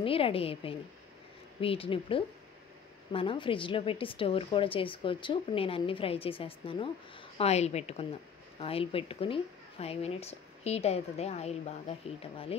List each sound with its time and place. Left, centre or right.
0.0 s a woman's voice: left